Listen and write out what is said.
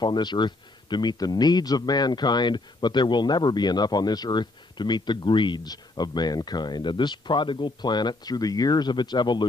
On this earth to meet the needs of mankind, but there will never be enough on this earth to meet the greeds of mankind. And this prodigal planet, through the years of its evolution,